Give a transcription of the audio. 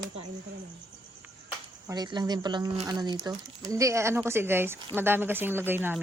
Kain ka naman. Maliit lang din palang ano dito. Hindi, ano kasi guys, madami kasing lagay namin.